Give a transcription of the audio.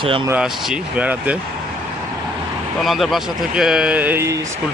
আমরা আসছি বেড়াতে। তো ওনাদের বাসা থেকে এই স্কুল।